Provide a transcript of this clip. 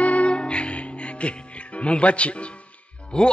ကဲမောင်ဘချစ်ဘိုး။